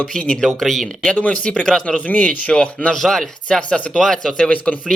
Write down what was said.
Необхідні для України. Я думаю, всі прекрасно розуміють, що, на жаль, ця вся ситуація, оцей весь конфлікт.